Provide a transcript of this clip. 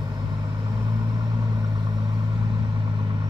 (no speech)